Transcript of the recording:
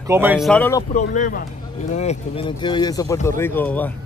Comenzaron los problemas. Miren esto, miren qué belleza Puerto Rico, papá.